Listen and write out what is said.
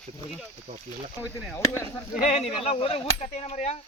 ಹೋಗ್ತೀನಿ ಅವರು. ನೀವೆಲ್ಲ ಹೋದ್ರೆ ಊರ್ ಕತೆ ಏನ ಮರಿಯಾ?